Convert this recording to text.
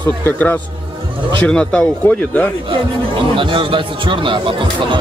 Вот как раз чернота уходит, да? Они рождаются черные, а потом становятся.